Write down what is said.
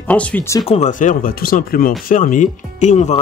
Ensuite, ce qu'on va faire, on va tout simplement fermer et on va